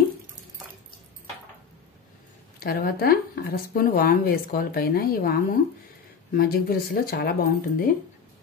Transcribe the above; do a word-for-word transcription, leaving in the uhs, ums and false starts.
తర్వాత అర స్పూన్ వాము వేసుకోవాలి పైన. ఈ వాము మజ్జిగ పులుసులో చాలా బాగుంటుంది.